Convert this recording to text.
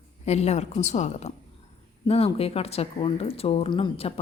എല്ലാവർക്കും സ്വാഗതം. ഇന്ന് നമുക്ക് ഈ കടച്ചക്ക കൊണ്ട് ചോറിനും.